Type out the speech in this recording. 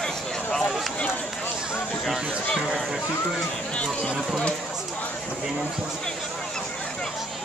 Defense is covered by Fuquay, results in no play. Or gain on the play.